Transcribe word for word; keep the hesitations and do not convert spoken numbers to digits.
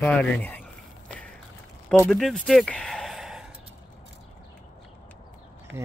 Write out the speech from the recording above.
Or anything. Pull the dipstick.